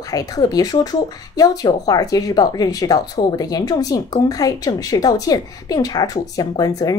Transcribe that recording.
还特别说出要求《华尔街日报》认识到错误的严重性，公开正式道歉，并查处相关责任。